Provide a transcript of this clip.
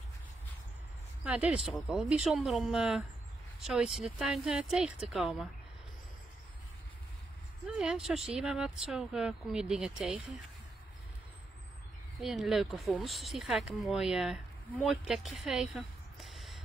Maar dit is toch ook wel bijzonder om zoiets in de tuin tegen te komen. Nou ja, zo zie je maar wat. Zo kom je dingen tegen. Weer een leuke vondst, dus die ga ik een mooi plekje geven.